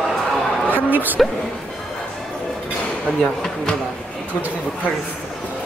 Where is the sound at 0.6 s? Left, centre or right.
Right.